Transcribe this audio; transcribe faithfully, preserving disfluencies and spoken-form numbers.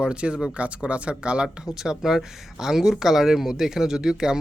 গর্জিয়াসভাবে কাজ করা আছে। আর কালারটা হচ্ছে আপনার আঙ্গুর কালারের মধ্যে। এখানে যদিও।